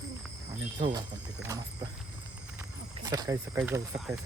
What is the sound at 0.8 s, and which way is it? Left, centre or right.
Speech, centre.